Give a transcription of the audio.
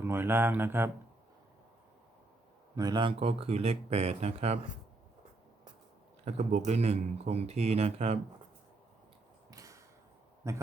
หน่วยล่างนะครับ หน่วยล่างก็คือเลข 8 นะครับ แล้วก็บวกด้วย 1 คงที่นะครับ